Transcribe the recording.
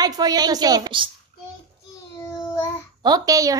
For you to say. Thank you. Okay, you.